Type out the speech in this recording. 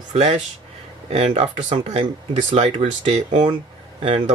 Flash, and after some time this light will stay on and the